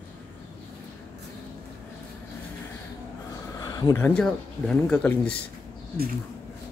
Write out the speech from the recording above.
Mudahan ja, mudahan enggak kalindes.